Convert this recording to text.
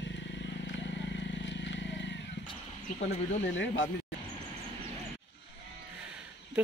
तू पहले वीडियो ले ले, बाद में।